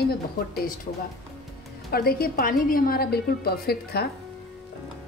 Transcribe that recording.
में बहुत टेस्ट होगा। और देखिए पानी भी हमारा बिल्कुल परफेक्ट था।